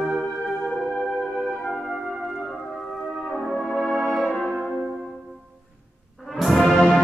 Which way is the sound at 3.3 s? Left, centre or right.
Centre.